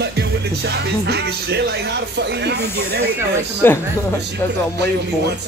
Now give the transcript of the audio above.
That's what I'm waiting for.